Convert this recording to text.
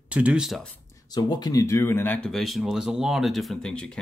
To do stuff. So what can you do in an activation? Well, there's a lot of different things you can.